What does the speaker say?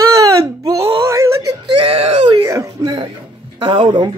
Good boy, look at you. Yes, now. Hold on.